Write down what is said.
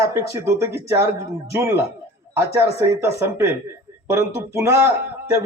अपेक्षित होतं की 4 जूनला आचारसंहिता संपेल, परंतु पुन्हा त्या.